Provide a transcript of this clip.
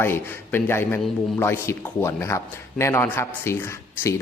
เป็นใยแมงมุมรอยขีดข่วนนะครับ แน่นอนครับสี